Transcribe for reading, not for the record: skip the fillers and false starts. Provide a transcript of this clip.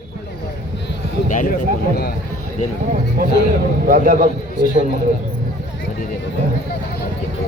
प्राध्यापक यशवंत मंगळे.